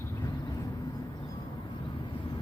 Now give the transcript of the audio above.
(no speech)